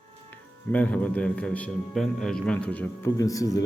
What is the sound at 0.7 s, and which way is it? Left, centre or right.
A man's voice, centre.